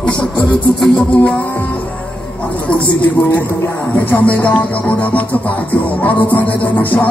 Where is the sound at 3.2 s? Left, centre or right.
Left.